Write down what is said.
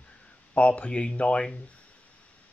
RPE 9.